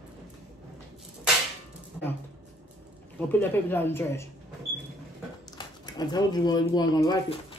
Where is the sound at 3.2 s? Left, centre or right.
Centre.